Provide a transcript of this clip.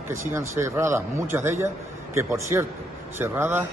Que sigan cerradas muchas de ellas, que por cierto, cerradas.